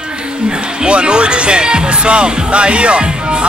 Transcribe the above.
Boa noite, gente. Pessoal, tá aí, ó.